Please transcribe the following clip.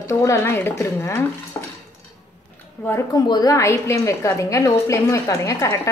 தோலெல்லாம் எடுத்துருங்க. வறுக்கும்போது high flame வைக்காதீங்க, லோ ஃப்ளேமும் வைக்காதீங்க. கரெக்டாக.